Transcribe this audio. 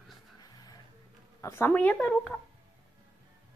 A samo jedna ruka.